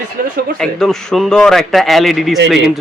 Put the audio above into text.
একদম সুন্দর একটা এলইডি ডিসপ্লে কিন্তু।